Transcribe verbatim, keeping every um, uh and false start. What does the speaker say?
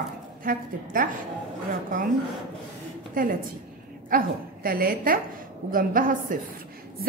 هكتب تحت رقم تلاتين اهو، تلاتة وجنبها صفر.